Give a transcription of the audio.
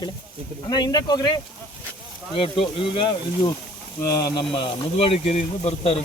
ಅಣ್ಣ, ಹಿಂದಕ್ಕೆ ಹೋಗ್ರಿ. ಈಗ ಇದು ನಮ್ಮ ಮುದುವಾಡಿ ಕೆರೆಯಿಂದ ಬರ್ತಾರೆ.